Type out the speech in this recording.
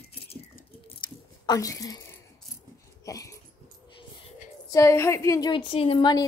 I'm just gonna. Okay. So, hope you enjoyed seeing the money.